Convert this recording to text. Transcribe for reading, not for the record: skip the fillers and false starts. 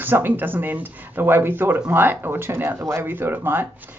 Something doesn't end the way we thought it might or turn out the way we thought it might.